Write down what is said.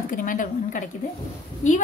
அதுக்கு ரிமைண்டர் 1 கிடைக்குது. ஈவன்.